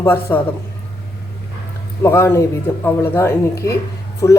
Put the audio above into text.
சாம்பார் சாதம், மகா நைவேத்தியம், அவ்வளோதான். இன்றைக்கி ஃபுல்லாக.